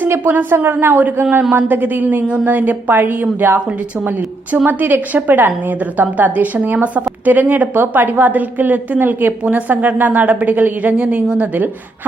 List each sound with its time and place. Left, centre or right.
0.1 s a woman's voice: right
10.9 s a woman's voice: centre